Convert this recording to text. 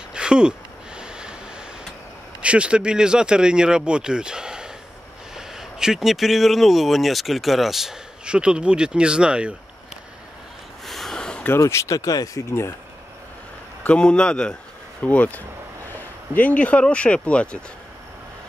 Фу. Еще стабилизаторы не работают. Чуть не перевернул его несколько раз. Что тут будет, не знаю. Короче, такая фигня. Кому надо, вот. Деньги хорошие платят.